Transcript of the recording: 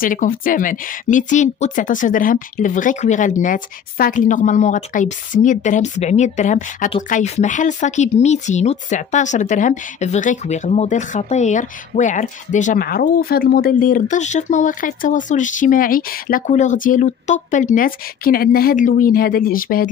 عليكم في الثمن 219 درهم ال vrai cuir البنات. sac اللي normalement غتلقاي ب 600 درهم، 700 درهم، غتلقاي في محل صاكي ب 219 درهم vrai cuir. الموديل خطير واعر، déjà معروف هذا الموديل، داير ضجه في مواقع التواصل الاجتماعي. la couleur ديالو top البنات. كاين عندنا هذا اللوين هذا اللي عجبه هذا.